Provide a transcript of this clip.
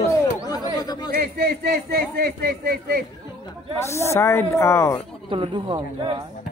Side out. Tulo duha.